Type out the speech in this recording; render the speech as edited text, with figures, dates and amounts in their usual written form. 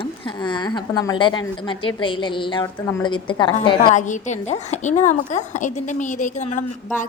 അപ്പോൾ നമ്മളുടെ രണ്ട് മറ്റേ ട്രെയിൽ എല്ലായിടത്തും നമ്മൾ വിത്ത് കറക്റ്റായിട്ട് പാകിയിട്ടുണ്ട്. ഇനി നമുക്ക് ഇതിന്റെ മീതേക്ക് നമ്മൾ ബാക്കി.